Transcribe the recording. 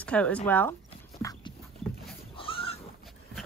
Coat as well.